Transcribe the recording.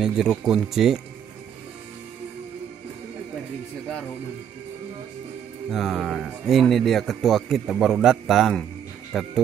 Ini juru kunci. Nah, ini dia ketua kita baru datang. Ketua.